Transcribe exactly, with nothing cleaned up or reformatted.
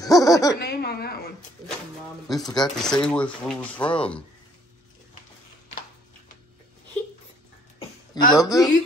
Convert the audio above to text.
What's your name on that one? We forgot to say who it was from. You love them?